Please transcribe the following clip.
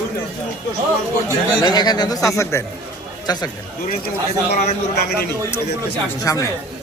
এখানে দেন তো, চাচাক দেন, চাচাক দেন। সামনে।